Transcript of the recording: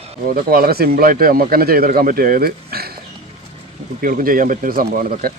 അപ്പോൾ ഇതൊക്കെ വളരെ സിമ്പിളായിട്ട് നമുക്ക് തന്നെ ചെയ്തെടുക്കാൻ പറ്റും. ഏത് കുട്ടികൾക്കും ചെയ്യാൻ പറ്റുന്നൊരു സംഭവമാണ് ഇതൊക്കെ.